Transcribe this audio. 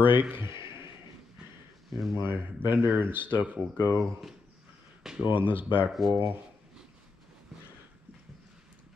Brake and my bender and stuff will go on this back wall.